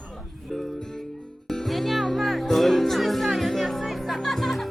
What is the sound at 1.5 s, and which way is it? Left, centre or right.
Music, centre.